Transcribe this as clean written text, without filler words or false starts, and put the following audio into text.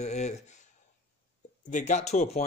They got to a point.